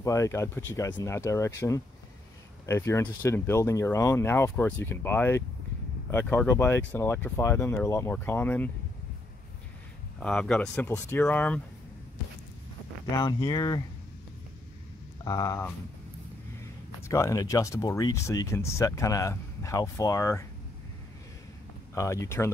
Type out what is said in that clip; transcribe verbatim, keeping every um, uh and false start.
Bike, I'd put you guys in that direction. If you're interested in building your own, now of course you can buy uh, cargo bikes and electrify them. They're a lot more common. Uh, I've got a simple steer arm down here. Um, it's got an adjustable reach so you can set kind of how far uh, you turn the